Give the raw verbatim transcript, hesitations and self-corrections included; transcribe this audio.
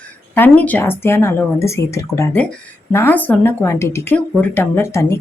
தண்ணி ஜாஸ்தியான அளவு வந்து சேர்த்துடக்கூடாது. நான் சொன்ன குவான்டிட்டிக்கு ஒரு டம்ளர் தண்ணி.